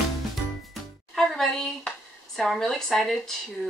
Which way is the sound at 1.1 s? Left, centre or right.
Centre.